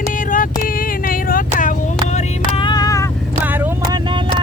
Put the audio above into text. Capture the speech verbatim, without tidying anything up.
ની રોકી નહીં રોકાવું મોરી માં, મારું મન.